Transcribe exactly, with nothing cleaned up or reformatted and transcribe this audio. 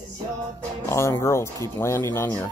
All them girls keep landing on your